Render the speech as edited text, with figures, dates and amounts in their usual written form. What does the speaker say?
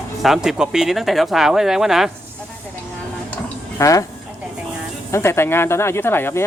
30 กว่าปีนี้ตั้งแต่สาวๆแสดงว่านะ ก็ตั้งแต่แต่งงานมา ฮะ ตั้งแต่แต่งงาน ตั้งแต่แต่งงานตอนนั้นอายุเท่าไหร่ครับเนี่ย?